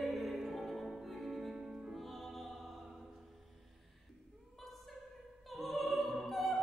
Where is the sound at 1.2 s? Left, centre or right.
Centre.